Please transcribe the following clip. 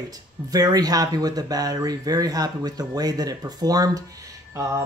Very happy with the battery, very happy with the way that it performed.